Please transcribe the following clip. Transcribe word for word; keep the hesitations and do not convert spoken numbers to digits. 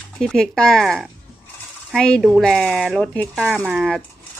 ที่เพกต้า ให้ดูแลรถเพกต้ามา